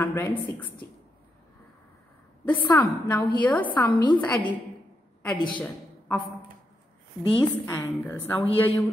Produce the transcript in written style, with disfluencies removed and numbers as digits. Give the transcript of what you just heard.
160. The sum, now here sum means addition of these angles. Now here you